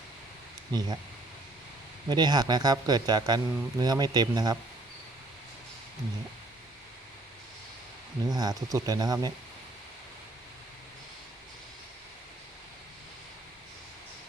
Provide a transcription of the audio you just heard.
นี่ครับ ไม่ได้หักนะครับ เกิดจากการเนื้อไม่เต็มนะครับ นี่ เนื้อหาสุดๆเลยนะครับเนี่ย